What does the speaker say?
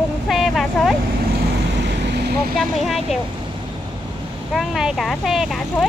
Cùng xe và xới 112 triệu. Con này cả xe cả xới.